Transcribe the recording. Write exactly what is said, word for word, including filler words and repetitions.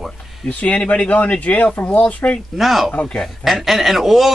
You see anybody going to jail from Wall Street? No. Okay. And, and, and all.